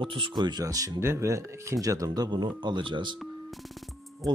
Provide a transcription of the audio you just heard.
30 koyacağız şimdi ve ikinci adımda bunu alacağız.